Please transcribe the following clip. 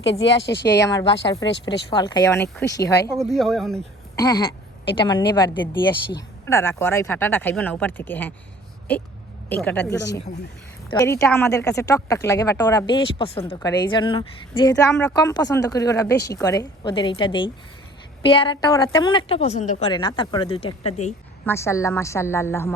যে আসে সেই আমার বাসার ফ্রেশ ফ্রেশ ফল খাইয়ে অনেক খুশি হয়। ওকে দিয়ে হয় এখন। হ্যাঁ, এটা আমার নেবারদের দিয়ে আসি। রাখো, আর ওই ফাটাটা খাইবো না উপর থেকে। হ্যাঁ, এই এই কটা দিচ্ছি। তো এইটা আমাদের কাছে টক টক লাগে, বাট ওরা বেশ পছন্দ করে। এই জন্য যেহেতু আমরা কম পছন্দ করি, ওরা বেশি করে, ওদের এইটা দেই। পেয়ারাটা ওরা তেমন একটা পছন্দ করে না, তারপরে দুইটা একটা দেই। মাশাল্লাহ মাশাল্লাহ, আল্লাহ।